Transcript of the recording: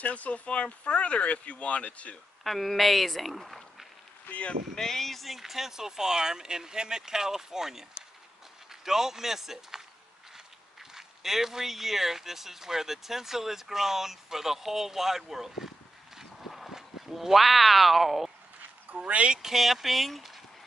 Tinsel farm further if you wanted to. Amazing. The amazing tinsel farm in Hemet, California. Don't miss it. Every year, this is where the tinsel is grown for the whole wide world. Wow. Great camping.